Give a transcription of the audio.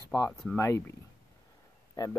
Spots maybe.